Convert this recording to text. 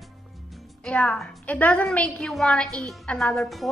Yeah, it doesn't make you want to eat another.